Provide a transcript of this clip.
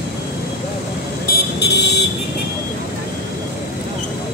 (no speech)